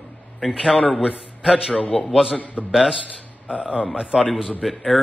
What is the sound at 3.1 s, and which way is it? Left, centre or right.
Speech, right.